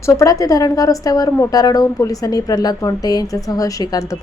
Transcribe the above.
चोपडा ते धरणगाव रस्त्यावर मोटार अडवून पोलिसांनी प्रल्हाद मोंटे यांच्यासह श्रीकांत.